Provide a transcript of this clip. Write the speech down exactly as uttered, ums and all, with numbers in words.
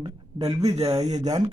डल भी जाए। ये जान।